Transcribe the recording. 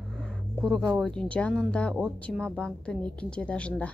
Круговойдун жанында, Оптима банктын экинчи этажында.